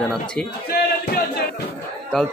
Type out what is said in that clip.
জানাচ্ছি।